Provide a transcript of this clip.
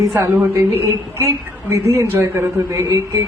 चालू होते. मी एक एक विधी एन्जॉय करत होते, एक एक.